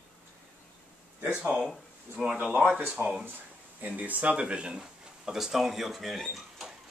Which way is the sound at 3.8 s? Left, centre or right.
Right.